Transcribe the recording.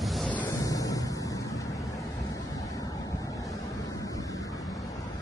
(no speech)